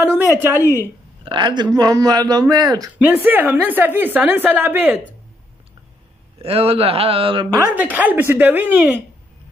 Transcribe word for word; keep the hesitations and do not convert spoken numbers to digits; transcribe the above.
معلومات عليه. عندك معلومات؟ ننساهم، ننسى فيسا، ننسى العباد. يا والله ربي. عندك حل باش تداويني؟